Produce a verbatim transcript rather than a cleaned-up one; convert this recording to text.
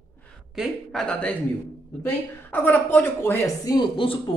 Ok? Vai dar dez mil, tudo bem? Agora pode ocorrer assim, vamos supor,